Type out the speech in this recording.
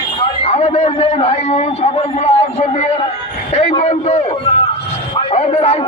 আমাদের যে ভাই সকলগুলো অংশ দিয়ে এই পর্যন্ত আমাদের।